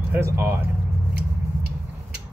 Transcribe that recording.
That is odd.